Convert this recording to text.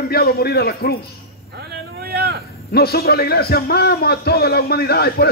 Enviado a morir a la cruz. Aleluya. Nosotros la iglesia amamos a toda la humanidad y por